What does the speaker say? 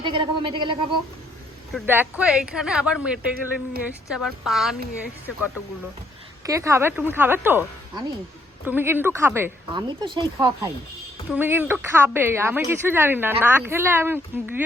মেটে গেলে খাবো, মেটে গেলে খাবো। তো দেখো এইখানে আবার মেটে গেলে নিয়ে এসছে, আবার পা নিয়ে এসছে কতগুলো। কে খাবে? তুমি খাবে তো? আমি। তুমি কিন্তু খাবে। আমি তো সেই খাওয়া খাই। তুমি কিন্তু খাবে, আমি কিছু জানি না, না খেলে আমি গিয়ে।